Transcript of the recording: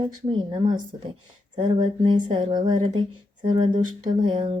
लक्ष्मी नमस्तुते. सर्वज्ञे सर्ववरदे सर्वदुष्टभयं.